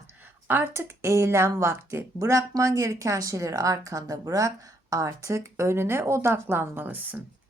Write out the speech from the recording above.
Artık eylem vakti. Bırakman gereken şeyleri arkanda bırak. Artık önüne odaklanmalısın.